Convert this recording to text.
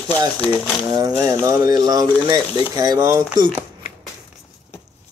Process, you know what I'm saying? Normally longer than that, they came on through.